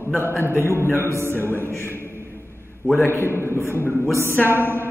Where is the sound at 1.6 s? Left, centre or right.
Left.